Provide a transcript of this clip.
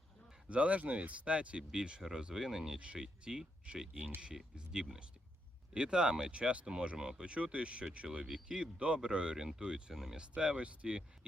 Залежно від статі, більш розвинені чи ті, чи інші здібності. І та ми часто можемо почути, що чоловіки добре орієнтуються на місцевості.